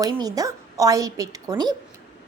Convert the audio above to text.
పొయ్యి మీద ఆయిల్ పెట్టుకొని.